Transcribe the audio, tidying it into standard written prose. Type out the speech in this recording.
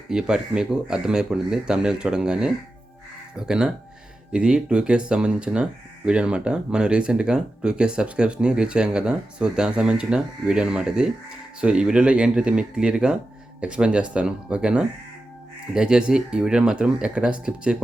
ఈ పాటికి మీకు అర్థమైపోతుంది తమ్నేల్ చూడంగానే, ఓకేనా? ఇది 2K సంబంధించిన వీడియో అనమాట. మనం రీసెంట్గా 2K సబ్స్క్రైబ్స్ని రీచ్ అయ్యాం కదా, సో దానికి సంబంధించిన వీడియో అనమాట ఇది. సో ఈ వీడియోలో ఏంటైతే మీకు క్లియర్గా ఎక్స్ప్లెయిన్ చేస్తాను, ఓకేనా? దయచేసి ఈ వీడియో మాత్రం ఎక్కడ స్కిప్ చేయకుండా.